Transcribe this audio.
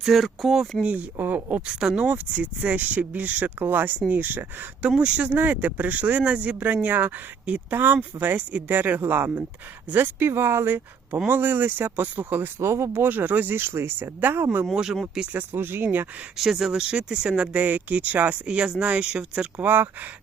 Церковній обстановці це ще більше класніше. Тому що, знаєте, прийшли на зібрання, і там весь іде регламент. Заспівали, помолилися, послухали Слово Боже, розійшлися. Да, ми можемо після служіння ще залишитися на деякий час. І я знаю, що в церквах.